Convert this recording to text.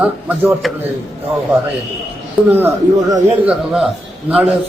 ಮಧ್ಯವರ್ತಿಗಳ ವ್ಯವಹಾರ ಏನು? ಇವಾಗ ಹೇಳಿದಾರಲ್ಲ, ನಾಳೆ.